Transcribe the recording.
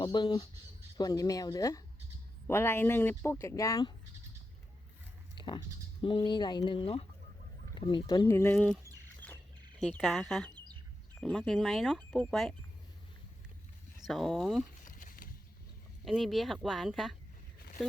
มาเบิ่งสวนยายแมวเด้อ ว่าไร่หนึ่งนี่ปลูกจักอย่าง ค่ะ มุงนี้ไร่หนึ่งเนาะ ก็มีต้นที่หนึ่ง เพกาค่ะ หมากลิ้นไม้เนาะ ปลูกไว้ สอง อันนี้เบี้ยผักหวานค่ะ ซึ่